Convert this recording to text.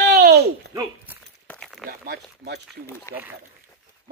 No! No. Not much, much too loose. Don't pet him.